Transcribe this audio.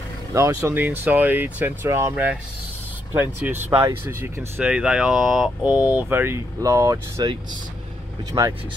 Nice on the inside, centre armrests, plenty of space as you can see. They are all very large seats, which makes it